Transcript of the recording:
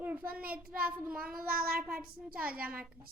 Urfa'nın Etrafı Dumanlı Dağlar parçasını çalacağım arkadaşlar.